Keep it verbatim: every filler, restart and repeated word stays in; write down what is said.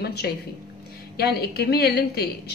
ما أنتم شايفين. يعني الكمية اللي انت.